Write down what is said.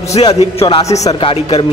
सबसे अधिक 84 सरकारी कर्मी।